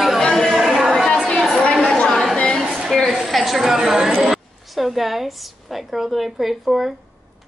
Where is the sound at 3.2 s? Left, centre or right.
Centre.